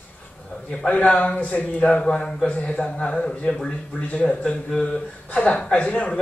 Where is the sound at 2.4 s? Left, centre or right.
Left.